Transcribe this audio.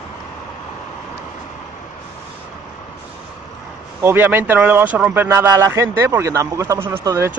Obviamente no le vamos a romper nada a la gente porque tampoco estamos en nuestro derecho.